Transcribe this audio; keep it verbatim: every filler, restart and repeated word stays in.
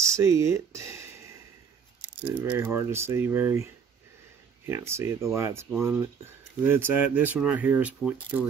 See it. It's very hard to see. Very can't see it. The light's blinding it. That's at this one right here is point three.